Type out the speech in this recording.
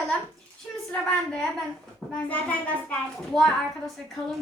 Şimdi sıra bende. Ben Zaten gösterdim. Vay arkadaşlar, kalın.